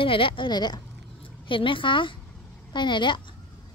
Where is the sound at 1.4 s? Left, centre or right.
Left.